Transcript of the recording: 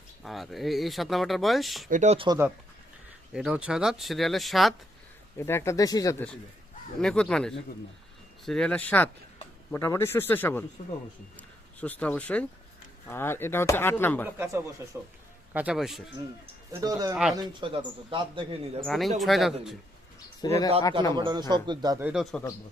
আর এই 7 নাম্বারটার বয়স? এটাও 6 দাঁত। এটাও 6 দাঁত, সিরিয়ালের 7। এটা একটা দেশি জাতের, নিখুঁত মানের। নিখুঁত না। সিরিয়ালের 7, মোটামুটি সুস্থ সবল। সুস্থ তো অবশ্যই। সুস্থ অবশ্যই। আর এটা হচ্ছে 8 নাম্বার। কাঁচা বসে সব। কাঁচা বয়সের। এটাও রানিং 6 দাঁত হচ্ছে, দাঁত দেখে নিয়ে যাবে। রানিং 6 দাঁত হচ্ছে, সিরিয়ালের 8 নাম্বার। সব কিছু দাঁত, এটাও 6 দাঁত।